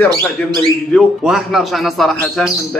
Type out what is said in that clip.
رجع ديرنا les vidéos، وها حنا رجعنا صراحة من.